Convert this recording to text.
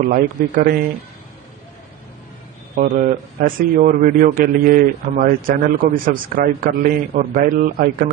Like भी करें और ऐसी और वीडियो के लिए हमारे चैनल को भी सब्सक्राइब कर लें और बेल आइकन।